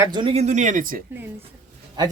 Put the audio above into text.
একজনই কিন্তু নিয়ে নিচ্ছে। নিয়ে নিছে।